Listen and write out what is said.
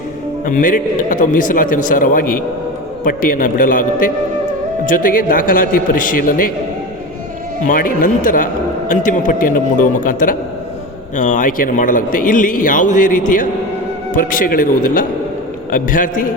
Merit ಅಥವಾ ಮೀಸಲಾತಿ ಅನುಸಾರವಾಗಿ ಪಟ್ಟಿಯನ್ನು ಬಿಡಲಾಗುತ್ತೆ. ಜೊತೆಗೆ ದಾಖಲಾತಿ ಪರಿಶೀಲನೆ ಮಾಡಿ ನಂತರ ಅಂತಿಮ ಪಟ್ಟಿಯನ್ನು ಮೂಡುವ ಮುಖಾಂತರ ಆಯ್ಕೆಯನ್ನು ಮಾಡಲಾಗುತ್ತೆ. ಇಲ್ಲಿ ಯಾವುದೇ ರೀತಿಯ ಪರೀಕ್ಷೆಗಳಿರುವುದಿಲ್ಲ. ಅಭ್ಯರ್ಥಿ.